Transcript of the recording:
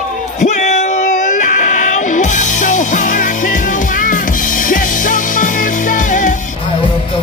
Well, I work so hard I can't unwind. Get some money instead.